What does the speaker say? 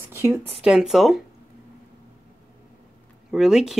Cute stencil. Really cute.